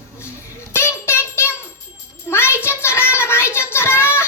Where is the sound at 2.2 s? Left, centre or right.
Left.